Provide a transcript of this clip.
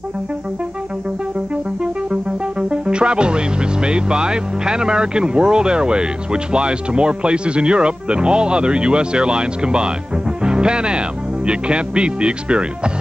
Travel arrangements made by Pan American World Airways, which flies to more places in Europe than all other U.S. airlines combined. Pan Am, you can't beat the experience.